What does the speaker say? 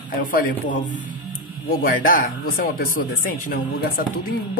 Aí eu falei, porra, vou guardar? Você é uma pessoa decente? Não, vou gastar tudo em